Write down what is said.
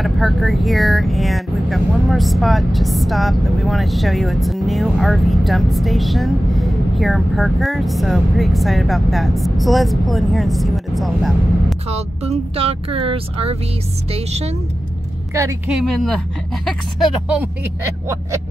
Parker here, and we've got one more spot to stop that we want to show you. It's a new RV dump station here in Parker, so pretty excited about that. So let's pull in here and see what it's all about. It's called Boondockers RV Station. Scotty came in the exit only way.